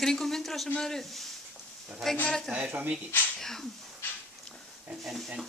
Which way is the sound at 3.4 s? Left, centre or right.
Centre.